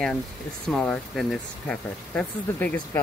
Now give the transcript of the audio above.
Hand is smaller than this pepper. This is the biggest bell.